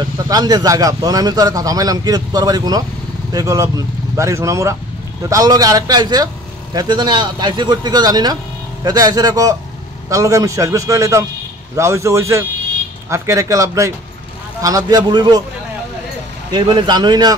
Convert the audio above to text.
টান দিয়ে জায়গা। তখন আমি তারা থামাইলাম, কি রে, তোর বাড়ি কোনো? তো গেল বাড়ি সোনামুড়া। তো তার লগে আরেকটা আইছে, হেতে জানে আইসে করতে জানি না, হেতে আইসে রেখো, তার লগে আমি শেষ বেশ করে লইতাম, যা হয়েছে হয়েছে, আটকে রেখে লাভ নাই, থানাত দিয়া বলিব। এই বলে জানোই না।